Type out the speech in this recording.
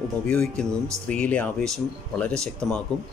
ഉപയോഗിക്കുന്നതും സ്ത്രീയിലെ ആവേശം വളരെ ശക്തമാക്കും.